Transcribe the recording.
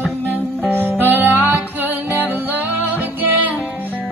But I could never love again.